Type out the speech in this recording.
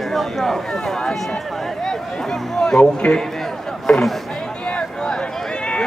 Goal kick.